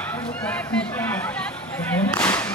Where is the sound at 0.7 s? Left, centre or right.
Centre.